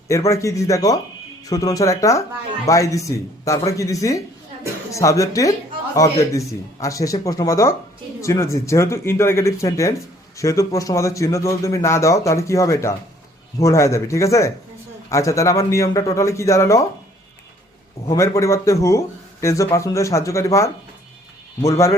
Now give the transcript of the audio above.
এরপরে কি দিছি দেখো, সূত্র অনুসারে একটা বাই দিছি, তারপরে কি দিছি? সাবজেক্টের অবজেক্ট দিছি, আর শেষে প্রশ্নবাচক চিহ্ন দিছি। যেহেতু ইন্টারোগেটিভ সেন্টেন্স, সেহেতু প্রশ্নবাচক চিহ্ন যদি তুমি না দাও, তাহলে কি হবে? এটা ভুল হয়ে যাবে, ঠিক আছে? আচ্ছা, তাহলে আমার নিয়মটা টোটালি কি দাঁড়ালো? হুমের পরিবর্তে হু, tense of past সাহায্যকারী ভার্ব, মূল ভার্বের।